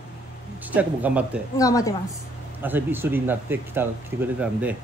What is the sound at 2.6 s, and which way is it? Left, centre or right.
A man's voice, centre.